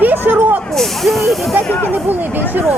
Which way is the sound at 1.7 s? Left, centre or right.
Left.